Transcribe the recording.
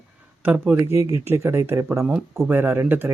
தற்போதைக்கு இட்லி கடை திரைப்படமும் குபேரா 2.